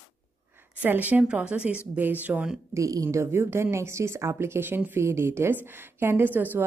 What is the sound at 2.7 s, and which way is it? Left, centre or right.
Speech, right.